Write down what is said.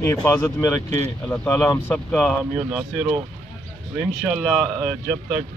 हिफाजत में रखे। अल्लाह ताला हम सब का हामी नासिर हो और इंशाअल्लाह जब तक।